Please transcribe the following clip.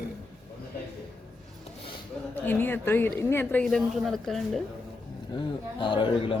ഇനി എത്ര കിലോമീറ്റർ നടക്കാനുണ്ട്? ഒരു 6-7 കിലോ.